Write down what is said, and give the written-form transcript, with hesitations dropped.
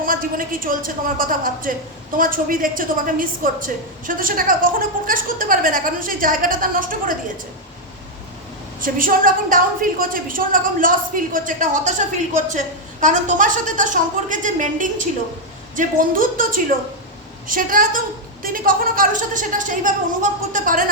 তোমার জীবনে কি চলছে, তোমার কথা ভাবছে, তোমার ছবি দেখছে, তোমাকে মিস করছে, সে তো সেটা কখনো প্রকাশ করতে পারবে না, কারণ সেই জায়গাটা তার নষ্ট করে দিয়েছে। সে ভীষণ রকম ডাউন ফিল করছে, ভীষণ রকম লস ফিল করছে, একটা হতাশা ফিল করছে, কারণ তোমার সাথে তার সম্পর্কের যে মেন্ডিং ছিল, যে বন্ধুত্ব ছিল, সেটা তো তিনি কখনো কারোর সাথে সেটা সেইভাবে অনুভব করতে পারে না।